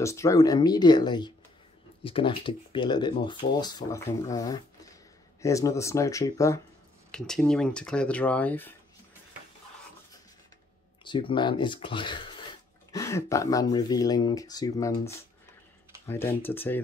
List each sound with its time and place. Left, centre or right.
0.0 s speech: centre
11.1 s speech: centre